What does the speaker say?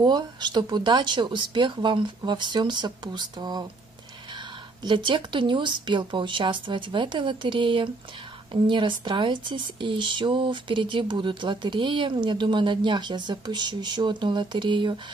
Чтоб удача, успех вам во всем сопутствовал. Для тех, кто не успел поучаствовать в этой лотерее, не расстраивайтесь, и еще впереди будут лотереи. Я думаю, на днях я запущу еще одну лотерею.